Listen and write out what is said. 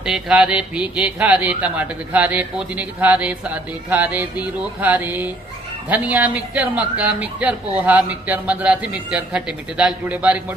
खारे, फीके खारे, टमाटर के खारे, पुदीने के खारे, सादे खारे, जीरो खारे, धनिया मिक्सचर, मक्का mixture, poha mixture, Madrasi mixture, खट्टे मीठे दाल चूड़े, बारीक मोटे।